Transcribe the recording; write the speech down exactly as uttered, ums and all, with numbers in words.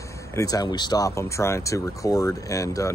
Anytime we stop, I'm trying to record and uh,